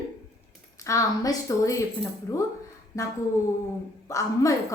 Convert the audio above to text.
ఆ అమ్మాయి స్టోరీ చెప్పినప్పుడు నాకు ఆ అమ్మాయి ఒక